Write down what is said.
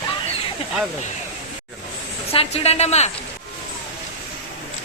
Sir చూడండి అమ్మా.